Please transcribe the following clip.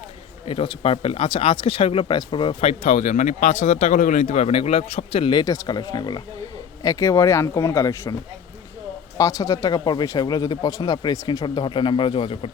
এটা হচ্ছে পার্পেল। আচ্ছা, আজকে শাড়িগুলো প্রাইস পড়বে 5000, মানে 5000 টাকা হলে এগুলো নিতে পারবেন। এগুলো সবচেয়ে লেটেস্ট কালেকশন, এগুলো একেবারে আনকমন কালেকশন। 5000 টাকা পড়বে এই শাড়িগুলো। যদি পছন্দ আপনার স্ক্রিনশট দিয়ে হটলাইন নাম্বারে যোগাযোগ করতে।